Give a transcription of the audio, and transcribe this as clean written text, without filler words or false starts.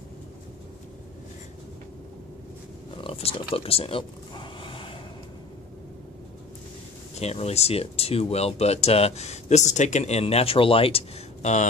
I don't know if it's going to focus in. Oh. Can't really see it too well, but this is taken in natural light.